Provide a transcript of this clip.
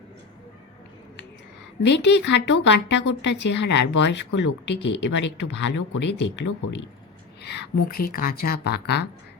বেটে খাটো গাঁট্টা গোট্টা চেহারার বয়স্ক লোকটিকে এবার একটু ভালো করে দেখল হরি। মুখে কাঁচা পাকা।